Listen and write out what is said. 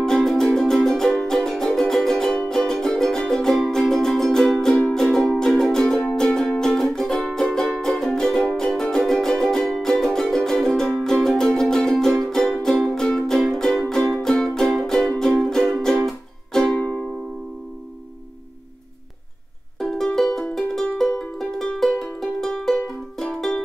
(no speech)